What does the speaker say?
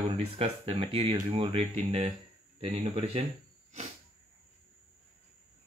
Going to discuss the material removal rate in the turning operation.